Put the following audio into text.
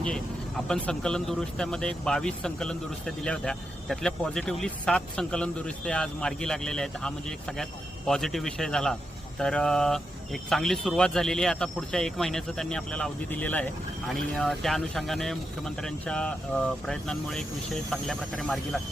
म्हणजे आपण संकलन दुरुस्त्यामध्ये एक 22 संकलन दुरुस्त्या दिल्या होत्या, त्यातल्या पॉझिटिव्हली 7 संकलन दुरुस्त्या आज मार्गी लागलेल्या आहेत. हा म्हणजे एक सगळ्यात पॉझिटिव्ह विषय झाला. तर एक चांगली सुरुवात झालेली आहे. आता पुढच्या एक महिन्याचं त्यांनी आपल्याला अवधी दिलेला आहे आणि त्या अनुषंगाने मुख्यमंत्र्यांच्या प्रयत्नांमुळे एक विषय चांगल्या प्रकारे मार्गी लागतो.